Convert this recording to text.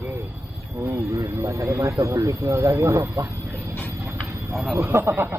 Oh, nggih. Bahasane masuk ngetik ngono apa?